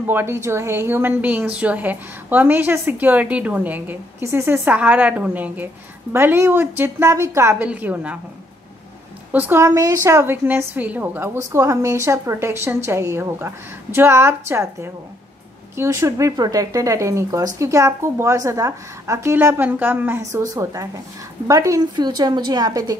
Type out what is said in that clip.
Body जो है, human beings जो है, वो हमेशा सिक्योरिटी ढूंढेंगे, किसी से सहारा ढूंढेंगे, भले ही वो जितना भी काबिल क्यों ना हो। उसको हमेशा वीकनेस फील होगा, उसको हमेशा प्रोटेक्शन चाहिए होगा, जो आप चाहते हो कि you should be protected at any cost, क्योंकि आपको बहुत ज़्यादा अकेलापन का महसूस होता है। But in future मुझे यहाँ पे दिख